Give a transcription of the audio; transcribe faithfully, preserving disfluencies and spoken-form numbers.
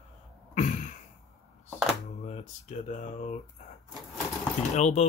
So let's get out the elbow.